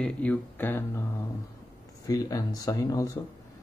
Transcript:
You can fill and sign also.